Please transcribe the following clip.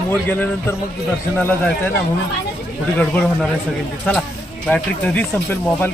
वर गेल्यानंतर मग दर्शनाला जायचं आहे ना, म्हणून थोडी गडबड होणार आहे सगळ्यांची. चला, बॅटरी कधीच संपेल मोबाईल.